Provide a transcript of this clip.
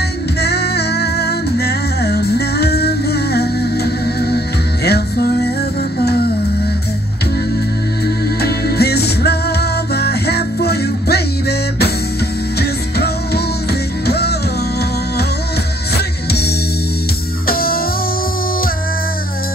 Now, now, now, now, and forevermore. This love I have for you, baby, just grows and grows. Sing it. Oh, I.